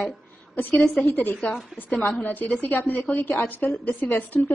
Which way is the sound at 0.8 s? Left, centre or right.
Centre.